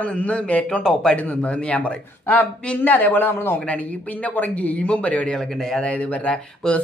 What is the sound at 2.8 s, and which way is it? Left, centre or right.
Speech, left.